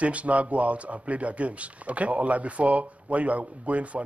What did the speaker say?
Teams now go out and play their games. Okay. Or like before, when you are going for